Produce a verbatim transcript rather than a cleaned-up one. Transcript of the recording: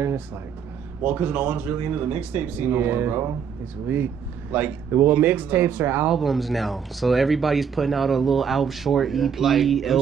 It's like, Well, because no one's really into the mixtape scene no more, bro. It's weak. Like, well, mixtapes are albums now, so everybody's putting out a little out short E P, Like, L.